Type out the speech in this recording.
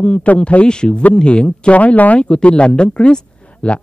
trông thấy sự vinh hiển chói lói của Tin lành Đấng Christ là.